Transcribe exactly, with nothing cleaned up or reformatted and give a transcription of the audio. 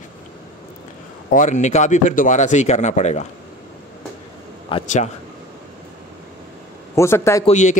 और निकाह भी फिर दोबारा से ही करना पड़ेगा। अच्छा, हो सकता है कोई ये।